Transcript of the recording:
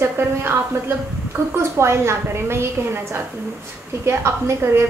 चक्कर में आप मतलब खुद को स्पॉइल ना करें, मैं ये कहना चाहती हूँ, ठीक है। अपने करियर।